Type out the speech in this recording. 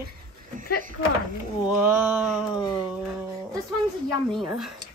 Pick one. Whoa. This one's yummier.